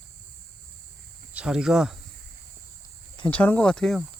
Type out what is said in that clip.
자리가 괜찮은 것 같아요.